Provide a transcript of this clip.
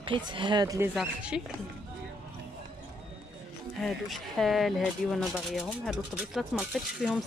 لقيت هاد les articles هادو شحال هادي وأنا باغياهم. هادو الطبيصلات ما لقيتش فيهم.